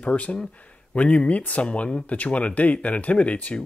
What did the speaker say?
Person, when you meet someone that you want to date that intimidates you,